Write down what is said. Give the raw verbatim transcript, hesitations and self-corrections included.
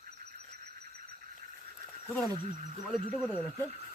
কোথায় গেল? গোপালের জুতো কোথায় গেল?